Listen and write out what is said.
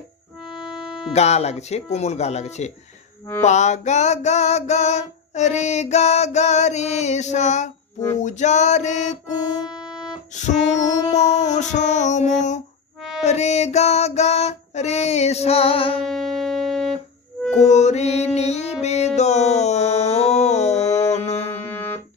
গা লাগছে, কোমল গা লাগছে। পা গা গা গা রে গা গা রে সা, পূজার কু সুম সম রে গা গা রে সা, করি নিবেদন।